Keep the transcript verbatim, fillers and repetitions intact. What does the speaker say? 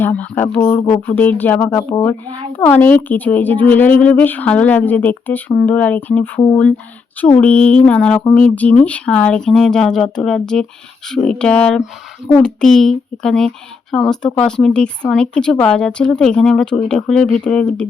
জামা কাপড়, গপুদের জামা কাপড়, তো অনেক কিছু। এই যে জুয়েলারিগুলো বেশ ভালো লাগছে দেখতে, সুন্দর। আর এখানে ফুল, চুড়ি, নানা রকমের জিনিস। আর এখানে যা যত রাজ্যের সোয়েটার, কুর্তি, এখানে সমস্ত কসমেটিক্স অনেক কিছু পাওয়া যাচ্ছিলো। তো এখানে আমরা চুড়িটা খুলে ভিতরে।